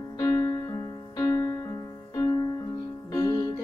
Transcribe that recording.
你。